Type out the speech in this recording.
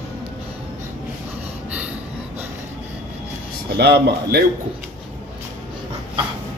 Salamu alaikum.